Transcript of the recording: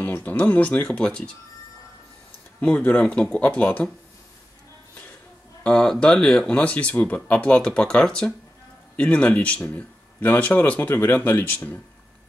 Нужно? Нам нужно их оплатить. Мы выбираем кнопку «Оплата». А далее у нас есть выбор: оплата по карте или наличными. Для начала рассмотрим вариант наличными.